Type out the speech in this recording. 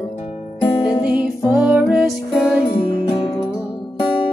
And the forest primeval.